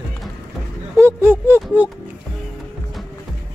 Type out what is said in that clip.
Wuk, wuk, wuk, wuk.